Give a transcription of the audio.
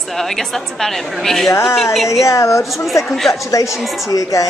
So I guess that's about it for me. Yeah. Well, I just want to say congratulations to you again.